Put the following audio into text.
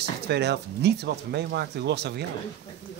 De tweede helft niet wat we meemaakten. Hoe was dat voor jou?